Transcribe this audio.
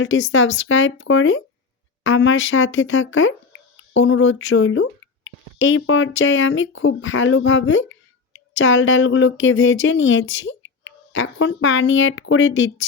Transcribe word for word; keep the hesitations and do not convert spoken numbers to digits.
চ্যানেলটি সাবস্ক্রাইব করে আমার সাথে থাকার অনুরোধ রইল। এই পর্যায়ে আমি খুব ভালোভাবে চাল ডালগুলোকে ভেজে নিয়েছি। এখন পানি অ্যাড করে দিচ্ছি।